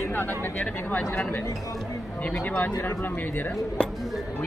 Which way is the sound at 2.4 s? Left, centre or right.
Left.